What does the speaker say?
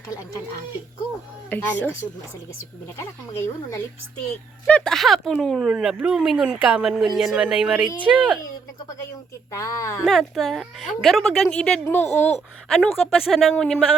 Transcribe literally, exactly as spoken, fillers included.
Kalang kan aki ko. Ay, Ay, sus. Kasud ma sa ligas binakala kang magayuno na lipstick. Nata hapon uno na bloomingon ka man ngunyan Manay Marichu. Nagkapagayong kita. Nata. Garo bagang edad mo o ano ka pa sa nangunyan.